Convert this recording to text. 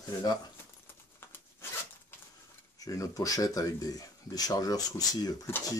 Elle est là. J'ai une autre pochette avec des chargeurs ce coup-ci plus petits.